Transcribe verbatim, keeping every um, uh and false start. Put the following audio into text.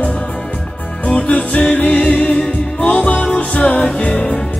Kurtëçeli o manushake.